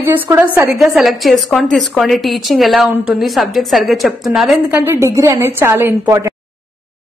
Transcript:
Colleges కూడా సరిగ్గా select చేసుకొని తీసుకోండి. టీచింగ్ ఎలా ఉంటుంది, సబ్జెక్ట్ సరిగ్గా చెప్తున్నారు, ఎందుకంటే డిగ్రీ అనేది చాలా ఇంపార్టెంట్.